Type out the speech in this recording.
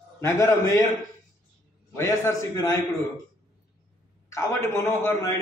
నగర మేయర్ వైఎస్ఆర్సీపీ నాయకుడు కావటి మనోహర్ నాయుడు.